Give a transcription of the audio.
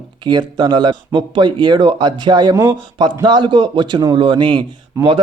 కీర్తనల 37వ అధ్యాయము 14వ వచనంలోని మొదటి.